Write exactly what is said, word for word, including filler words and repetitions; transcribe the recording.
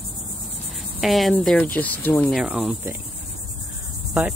And they're just doing their own thing. But